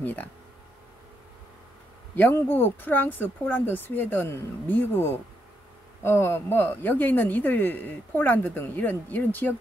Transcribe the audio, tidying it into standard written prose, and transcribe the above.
영국, 프랑스, 폴란드, 스웨덴, 미국, 뭐 여기에 있는 이들 폴란드 등 이런 지역.